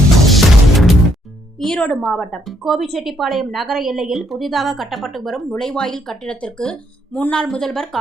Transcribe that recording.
ஈரோடு மாவட்டம் கோபிச்செட்டிப்பாளையம் நகர எல்லையில் புதிதாக கட்டப்பட்டு வரும் நுழைவாயில் கட்டிடத்திற்கு முன்னாள் முதல்வர்.